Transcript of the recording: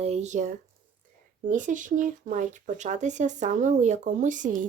Й місячні мають початися саме у якомусь віці.